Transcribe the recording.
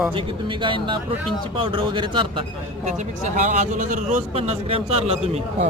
जे की तुम्ही गायींना प्रोटीनची पावडर वगैरे चारता, त्याच्यापेक्षा हा आजोला जर रोज 50 ग्रॅम चारला तुम्ही.